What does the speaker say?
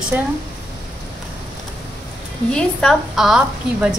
ये सब आपकी वजह।